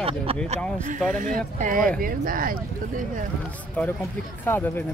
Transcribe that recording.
Às vezes dá uma história meio... É verdade, tudo errado. Uma história complicada, às vezes, né?